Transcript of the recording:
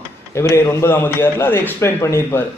எபிரேயர் 9ஆம் அதிகாரத்தில் அதை எக்ஸ்பிளைன் பண்ணியிருப்பார்.